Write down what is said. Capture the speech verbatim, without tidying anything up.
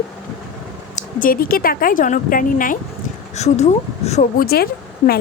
যেদিকে তাকাই জনপ্রাণী নাই, শুধু সবুজের মেলা।